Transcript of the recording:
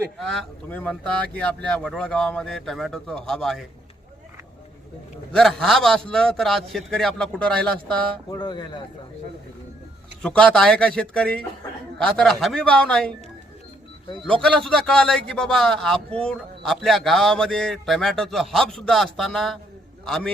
तुम्ही म्हणता की आपल्या वडवळ गावामध्ये टमॅटोचं हब आहे. जर हब असलं तर आज शेतकरी आपला कुठं राहिला असता? सुखात आहे का शेतकरी? का तर हमी भाव नाही. लोकांना सुद्धा कळालंय की बाबा, आपण आपल्या गावामध्ये टमॅटोचं हब सुद्धा असताना आम्ही.